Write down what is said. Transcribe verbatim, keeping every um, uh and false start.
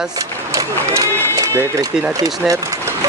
De Cristina Kirchner.